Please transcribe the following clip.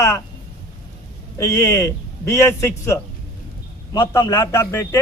ఈ BS6 మొత్తం laptop పెట్టి.